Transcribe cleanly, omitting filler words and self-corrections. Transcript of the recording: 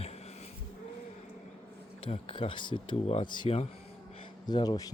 Taka sytuacja. Zarośnięta.